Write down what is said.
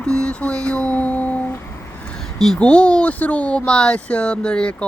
주유소예요. 이곳으로 말씀드릴.